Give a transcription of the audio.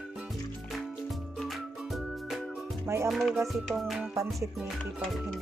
May amoy kasi itong pansit Miki pag hindi.